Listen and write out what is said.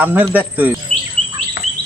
আপনার দেখতে হইব।